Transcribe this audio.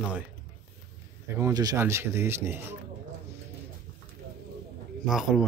Ягон ҷош алишкадагиш нест. Маъқул.